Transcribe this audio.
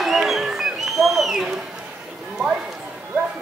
Some of you might